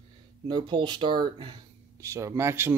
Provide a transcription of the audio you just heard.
No pull start, so maximum.